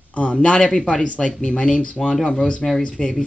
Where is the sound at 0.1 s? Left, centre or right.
Left.